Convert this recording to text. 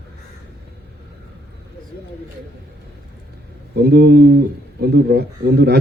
ಒಂದು.